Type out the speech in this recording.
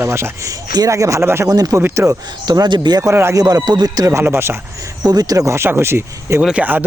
ভালোবাসা। এর আগে ভালোবাসা কোনদিন পবিত্র? তোমরা যে বিয়ে করার আগে বলো পবিত্র ভালোবাসা, পবিত্র ঘষাঘষি, এগুলোকে আদৌ?